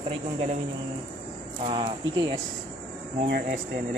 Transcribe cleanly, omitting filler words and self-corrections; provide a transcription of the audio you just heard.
Try kong galawin yung TKS Mower S10.